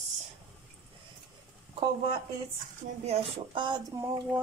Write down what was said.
Cover it. Maybe I should add more water.